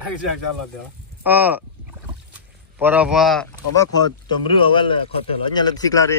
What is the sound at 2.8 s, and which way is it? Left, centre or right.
Speech, centre.